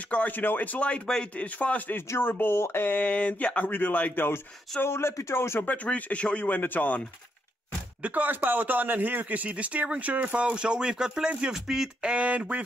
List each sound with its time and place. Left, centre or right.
0.1 s a man's voice: left
2.2 s a man's voice: left
3.1 s speech: left
3.6 s a man's voice: left
5.9 s a man's voice: left
8.0 s speech: right